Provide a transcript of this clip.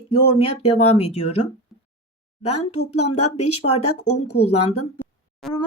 Yoğurmaya devam ediyorum. Ben toplamda 5 bardak un kullandım. Hamurumun